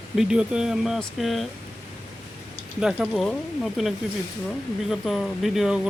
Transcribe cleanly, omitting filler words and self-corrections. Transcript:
ভিডিওতে আমরা আজকে দেখাবো নতুন একটি চিত্র। বিগত ভিডিওগুলো।